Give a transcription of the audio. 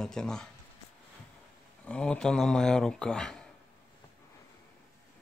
Вот она. Вот она, моя рука.